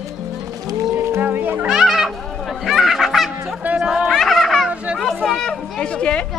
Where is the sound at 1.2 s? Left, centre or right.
Right.